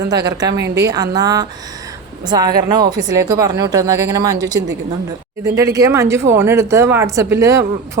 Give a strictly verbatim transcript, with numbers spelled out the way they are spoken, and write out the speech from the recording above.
തകർക്കാൻ വേണ്ടി അന്നാ സാഗറിനെ ഓഫീസിലേക്ക് പറഞ്ഞു വിട്ടതെന്നൊക്കെ ഇങ്ങനെ മഞ്ജു ചിന്തിക്കുന്നുണ്ട്. ഇതിന്റെ ഇടയ്ക്ക് മഞ്ജു ഫോൺ എടുത്ത് വാട്സപ്പിൽ.